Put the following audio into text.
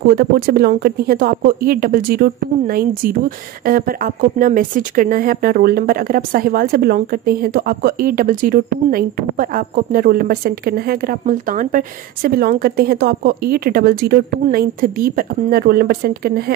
गोदापुर से बिलोंग करती हैं तो आपको 800290 पर आपको अपना मैसेज करना है अपना रोल नंबर। अगर आप साहिवाल से बिलोंग करते हैं तो आपको 800292 पर आपको अपना roll number send करना है। अगर आप मुल्तान पर से बिलोंग करते हैं तो आपको 800293 पर अपना roll number send करना है।